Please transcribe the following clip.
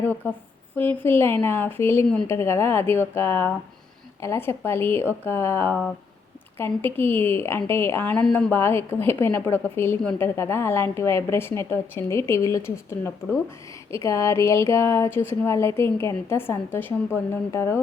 ఒక ఫుల్ఫిల్ అయిన ఫీలింగ్ ఉంటుంది కదా, అది ఒక ఎలా చెప్పాలి, ఒక కంటికి అంటే ఆనందం బాగా ఎక్కువైపోయినప్పుడు ఒక ఫీలింగ్ ఉంటుంది కదా, అలాంటి వైబ్రేషన్ అయితే వచ్చింది టీవీలో చూస్తున్నప్పుడు. ఇక రియల్గా చూసిన వాళ్ళైతే ఇంకెంత సంతోషం పొందుంటారో.